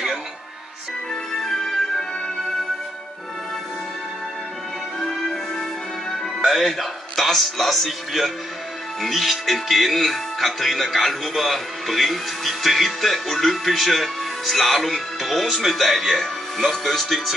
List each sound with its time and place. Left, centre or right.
1.4 s music: centre
5.2 s music: centre
6.4 s speech: centre